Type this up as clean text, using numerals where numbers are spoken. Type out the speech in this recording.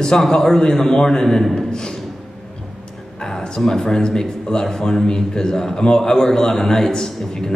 A song called Early in the Morning, and some of my friends make a lot of fun of me because I work a lot of nights, if you can.